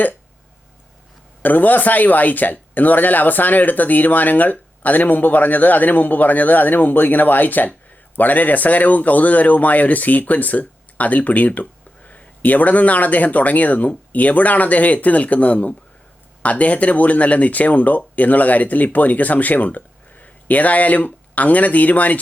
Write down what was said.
റിവേഴ്സായി വായിച്ചാൽ, എന്ന് പറഞ്ഞാൽ അവസാനം എടുത്ത തീരുമാനങ്ങൾ, അതിനു മുമ്പ് പറഞ്ഞത്, അതിനു മുമ്പ് പറഞ്ഞത്, അതിനു മുമ്പ് ഇങ്ങനെ വായിച്ചാൽ വളരെ രസകരവും കൗതുകകരവുമായ ഒരു സീക്വൻസ് അതിൽ പിടികിട്ടും. എവിടെ നിന്നാണ് അദ്ദേഹം തുടങ്ങിയതെന്നും എവിടാണ് അദ്ദേഹം എത്തി നിൽക്കുന്നതെന്നും അദ്ദേഹത്തിന് പോലും നല്ല നിശ്ചയമുണ്ടോ എന്നുള്ള കാര്യത്തിൽ ഇപ്പോൾ എനിക്ക് സംശയമുണ്ട്. ഏതായാലും അങ്ങനെ തീരുമാനിച്ചു.